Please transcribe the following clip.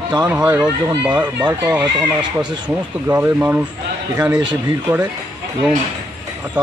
টান হয়, রথ যখন বার করা হয় তখন আশপাশের সমস্ত গ্রামের মানুষ এখানে এসে ভিড় করে এবং।